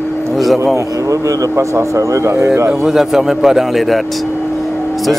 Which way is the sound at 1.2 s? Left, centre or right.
Right.